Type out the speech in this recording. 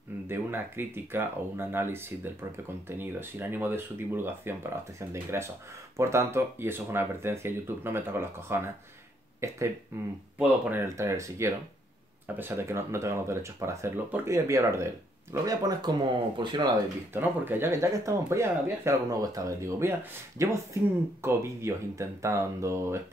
De una crítica o un análisis del propio contenido, sin ánimo de su divulgación para la obtención de ingresos. Por tanto, y eso es una advertencia, YouTube, no me toco los cojones, puedo poner el trailer si quiero, a pesar de que no tengo los derechos para hacerlo, porque voy a hablar de él. Lo voy a poner como por si no lo habéis visto, ¿no? Porque ya que estamos, voy a hacer algo nuevo esta vez. Digo, llevo 5 vídeos intentando